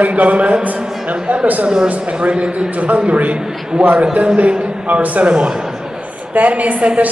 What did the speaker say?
Governments and ambassadors accredited to Hungary who are attending our ceremony. Természetesen.